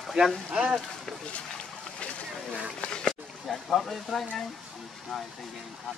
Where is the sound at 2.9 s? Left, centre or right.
Left.